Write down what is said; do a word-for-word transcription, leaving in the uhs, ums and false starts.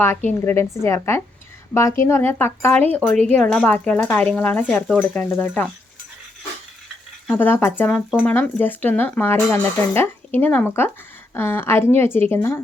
ബാക്കി ഇൻഗ്രീഡിയൻസ് ചേർക്കാൻ. ബാക്കിയെന്ന് പറഞ്ഞാൽ തക്കാളി ഒഴികെയുള്ള ബാക്കിയുള്ള കാര്യങ്ങളാണ് ചേർത്ത് കൊടുക്കേണ്ടത് കേട്ടോ. അപ്പോൾ ആ പച്ചപ്പ് മണം ജസ്റ്റ് ഒന്ന് മാറി വന്നിട്ടുണ്ട്. ഇനി നമുക്ക് അരിഞ്ഞു വെച്ചിരിക്കുന്ന